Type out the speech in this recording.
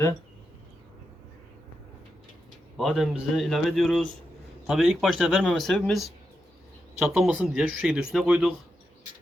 Bademimizi ilave ediyoruz. Tabii ilk başta vermeme sebebimiz çatlamasın diye şu şekilde üstüne koyduk.